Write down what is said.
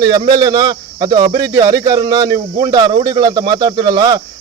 MLAನ ಅದು ಅಭಿವೃದ್ಧಿ ಅಧಿಕಾರನ ನೀವು ಗೂಂಡಾ ರೌಡಿಗಳಂತ ಮಾತಾಡ್ತಿರಲ್ಲ.